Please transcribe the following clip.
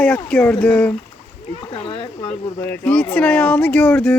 Ayak gördüm. İki tane ayak var burada yakaladım. Yiğit'in ayağını gördüm.